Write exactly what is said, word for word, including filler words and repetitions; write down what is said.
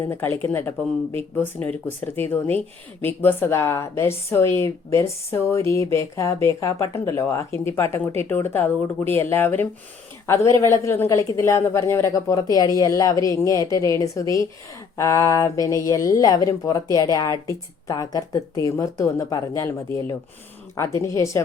നിന്ന് കളിക്കുന്നിട്ടപ്പം ബിഗ് ബോസിന് ഒരു കുസൃതി തോന്നി. ബിഗ് ബോസ് അതാ ബെർസോയി ബെർസോരി ബേഖ ബേഖ പാട്ടുണ്ടല്ലോ, ആ ഹിന്ദി പാട്ടങ്ങോട്ട് ഇട്ട് കൊടുത്ത് അതോടുകൂടി എല്ലാവരും അതുവരെ വെള്ളത്തിലൊന്നും കളിക്കത്തില്ല എന്ന് പറഞ്ഞവരൊക്കെ പുറത്തിയാടി. എല്ലാവരും ഇങ്ങേയറ്റം രേണുസുധി, പിന്നെ എല്ലാവരും പുറത്തിയാടി അടിച്ച് തകർത്ത് തിമിർത്തു എന്ന് പറഞ്ഞാൽ മതിയല്ലോ. അതിനുശേഷം.